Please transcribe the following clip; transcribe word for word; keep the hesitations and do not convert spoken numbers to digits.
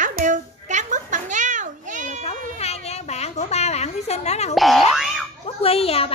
Đều cán mức bằng nhau. Yeah. Lượt đấu thứ hai nha bạn của ba bạn thí sinh đó là Hữu Nghĩa, Quốc Huy và.